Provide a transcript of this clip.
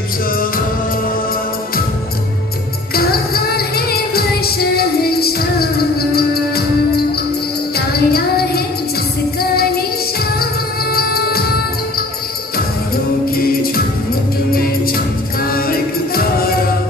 कहाँ है वह शहंशाह, तारा है जिसका निशान। तारों के झुरमुट में चमका एक तारा।